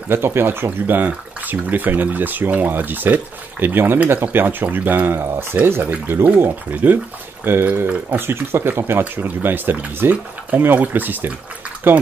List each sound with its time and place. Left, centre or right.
0.1 s speech: right